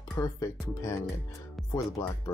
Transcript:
Perfect companion for the Blackbird.